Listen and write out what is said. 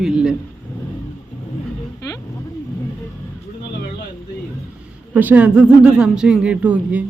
ഇല്ല. പക്ഷെ അജസിന്റെ സംശയം കേട്ടു നോക്കി.